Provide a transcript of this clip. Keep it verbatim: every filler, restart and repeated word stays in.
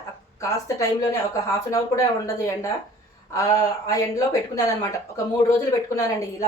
కాస్త టైంలోనే, ఒక half an hour కూడా ఉండదు ఎండ. ఆ ఎండలో పెట్టుకున్నాను అనమాట. ఒక మూడు రోజులు పెట్టుకున్నానండి ఇలా.